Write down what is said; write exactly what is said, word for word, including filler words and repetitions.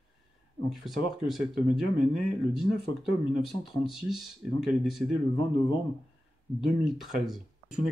Donc il faut savoir que cette médium est née le dix-neuf octobre mille neuf cent trente-six et donc elle est décédée le vingt novembre deux mille treize. Une